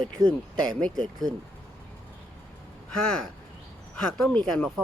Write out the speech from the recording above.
ดขึ้นแต่ไม่เกิดขึ้น 5. หากต้องมีการมาเฝ้า